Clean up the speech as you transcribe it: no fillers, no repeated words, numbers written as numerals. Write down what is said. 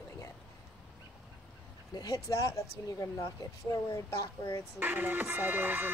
Doing it. When it hits that, that's when you're going to knock it forward, backwards, and kind of sideways and